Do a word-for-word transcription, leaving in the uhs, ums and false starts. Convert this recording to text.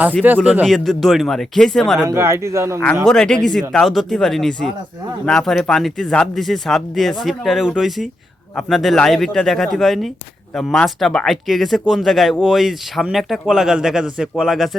ছিপগুলো নিয়ে দৌড় মারে, খেয়েছে মারে দৌড়। আঙ্গুর এটে গেছি তাও ধরতে পারিনি ছিপ, না পারে পানিতে ঝাঁপ দিছি, ঝাঁপ দিয়ে ছিপটারে উঠেছি। আপনাদের লাইভটা দেখাতে পারিনি। তা মাছটা আটকে গেছে কোন জায়গায়, ওই সামনে একটা কলা গাছ দেখা যাচ্ছে, কলা গাছের।